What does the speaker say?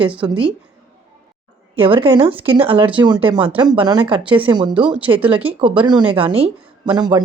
చేస్తుంది. ఎవరికైనా skin allergy ఉంటే మాత్రం బనానా కట్ చేసే ముందు చేతులకి కొబ్బరి నూనె కానీ మనం వంట.